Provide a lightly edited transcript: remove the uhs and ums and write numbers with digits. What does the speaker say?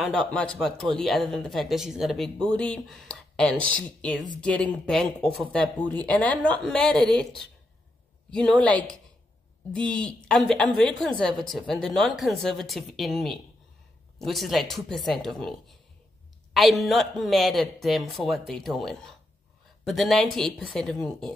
Out much about Xoli other than the fact that she's got a big booty and she is getting bank off of that booty, and I'm not mad at it. You know, like, I'm very conservative, and the non-conservative in me, which is like 2% of me, I'm not mad at them for what they're doing, but the 98% of me